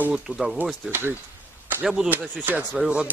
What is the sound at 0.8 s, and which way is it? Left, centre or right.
Speech, right.